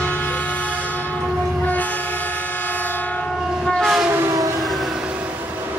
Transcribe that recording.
(no speech)